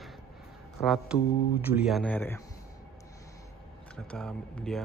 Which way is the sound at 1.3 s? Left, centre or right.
Left.